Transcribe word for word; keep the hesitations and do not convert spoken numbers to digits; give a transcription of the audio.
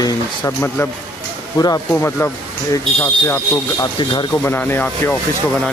सब मतलब पूरा आपको मतलब एक हिसाब से आपको आपके घर को बनाने, आपके ऑफिस को बनाने।